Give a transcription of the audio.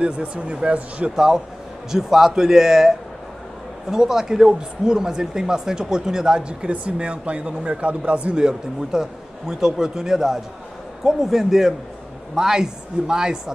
Esse universo digital, de fato, ele é... Eu não vou falar que ele é obscuro, mas ele tem bastante oportunidade de crescimento ainda no mercado brasileiro, tem muita, muita oportunidade. Como vender mais e mais?